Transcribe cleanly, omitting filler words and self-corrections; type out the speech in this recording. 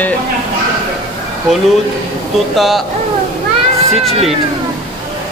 হলুদ তোতা সিচলিড।